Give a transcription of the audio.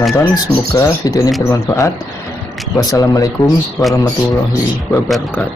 Nonton, semoga video ini bermanfaat. Wassalamualaikum warahmatullahi wabarakatuh.